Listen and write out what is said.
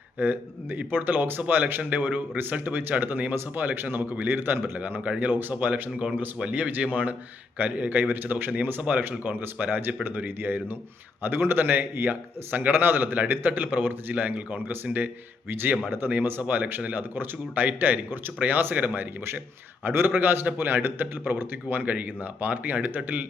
ഇപ്പോഴത്തെ ലോക്സഭാ ഇലക്ഷന്റെ ഒരു റിസൾട്ട് വെച്ച് അടുത്ത നിയമസഭാ ഇലക്ഷൻ നമുക്ക് വിലയിരുത്താൻ പറ്റില്ല. കാരണം കഴിഞ്ഞ ലോക്സഭാ ഇലക്ഷൻ കോൺഗ്രസ് വലിയ വിജയമാണ് കൈവരിച്ചത്. പക്ഷേ നിയമസഭാ ഇലക്ഷനിൽ കോൺഗ്രസ് പരാജയപ്പെടുന്ന രീതിയായിരുന്നു. അതുകൊണ്ട് തന്നെ ഈ സംഘടനാ തലത്തിൽ അടിത്തട്ടിൽ പ്രവർത്തിച്ചില്ല എങ്കിൽ കോൺഗ്രസിൻ്റെ വിജയം അടുത്ത നിയമസഭാ ഇലക്ഷനിൽ അത് കുറച്ച് ടൈറ്റായിരിക്കും, കുറച്ച് പ്രയാസകരമായിരിക്കും. പക്ഷേ അടൂർ പ്രകാശിനെ പോലെ അടിത്തട്ടിൽ പ്രവർത്തിക്കുവാൻ കഴിയുന്ന പാർട്ടി അടിത്തട്ടിൽ